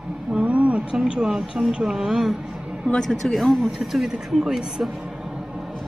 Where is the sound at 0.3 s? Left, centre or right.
Right.